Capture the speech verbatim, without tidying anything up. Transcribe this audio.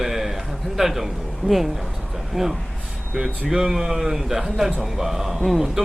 한 한 달 정도 네. 하셨잖아요. 그 지금은 이제 한 달 전과 음. 어떤